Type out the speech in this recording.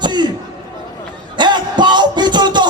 এক পাও বিচলিত।